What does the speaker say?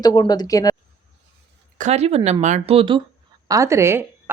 ತಗೊಂಡು ಅದಕ್ಕೆ ಏನಾದ್ರು ಕಾರ್ಯವನ್ನು ಮಾಡ್ಬೋದು. ಆದರೆ.